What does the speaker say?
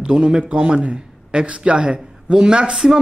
दोनों में कॉमन है। X क्या है, वो मैक्सिमम।